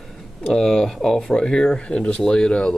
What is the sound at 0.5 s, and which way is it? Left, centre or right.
Speech, centre.